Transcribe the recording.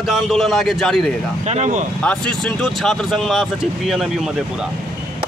का आंदोलन आगे जारी रहेगा। क्या नाम हुआ? आशीष सिंटू, छात्र संघ महासचिव, BNMU Madhepura.